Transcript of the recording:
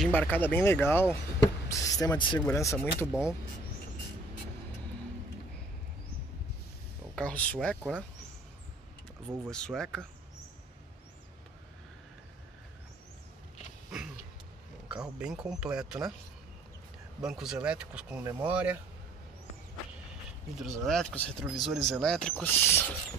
Embarcada bem legal, sistema de segurança muito bom. É um carro sueco, né? A Volvo é sueca. Um carro bem completo, né? Bancos elétricos com memória, vidros elétricos, retrovisores elétricos.